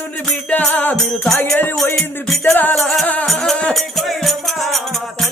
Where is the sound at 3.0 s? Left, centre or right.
Left.